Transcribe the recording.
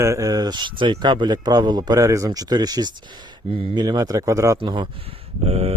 Цей кабель, як правило, перерізом 4-6 мм квадратного.